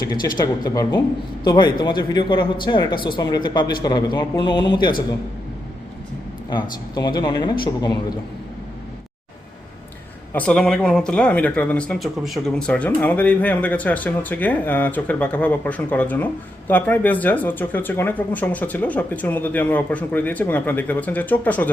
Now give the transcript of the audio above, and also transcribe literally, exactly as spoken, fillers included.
চেষ্টা করতে পারবো। তো ভাই, তোমার যে ভিডিও করা হচ্ছে আর এটা সোশ্যাল মিডিয়াতে পাবলিশ করা হবে, তোমার পূর্ণ অনুমতি আছে তো? আচ্ছা, তোমার জন্য অনেক অনেক শুভকামনা রইল। আসসালামু আলাইকুম রহমতুল্লাহ। আমি ডাক্তার আদনান ইসলাম, চক্ষু বিশেষজ্ঞ এবং সার্জন। আমাদের এই ভাই আমাদের কাছে আসছেন হচ্ছে গিয়ে আহ, চোখের বাঁকাভাব অপারেশন করার জন্য। তো আপনারাই বেস্ট জাজ। ওর চোখে হচ্ছে অনেক রকম সমস্যা ছিল, সব কিছুর মধ্যে দিয়ে আমরা অপারেশন করে দিয়েছি এবং আপনারা দেখতে পাচ্ছেন যে চোখটা সোজা।